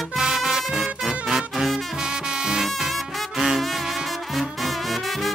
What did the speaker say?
(no speech)